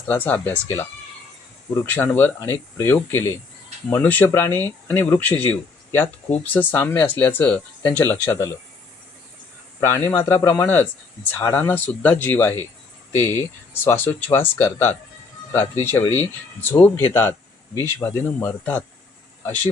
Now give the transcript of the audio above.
शास्त्राचा अभ्यास केला. वृक्षांवर अनेक प्रयोग केले. मनुष्य प्राणी आणि वृक्षजीव यात खूपसं साम्य असल्याचं त्यांच्या लक्षात आलं. प्राणीमात्राप्रमाणेच झाडांना सुद्धा जीव आहे. ते श्वासोच्छ्वास करतात, रात्रीच्या वेळी झोप घेतात, विषबाधेनं मरतात अशी.